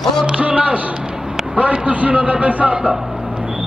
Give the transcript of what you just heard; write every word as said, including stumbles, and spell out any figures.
Отче наш, който си на небесата.